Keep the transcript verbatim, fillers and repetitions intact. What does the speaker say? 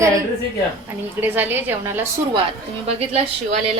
आणि इकडे झाली आहे जेवणाला सुरुवात. तुम्ही बघितलं शिवालेला.